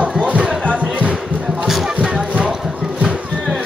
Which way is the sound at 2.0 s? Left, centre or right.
Right.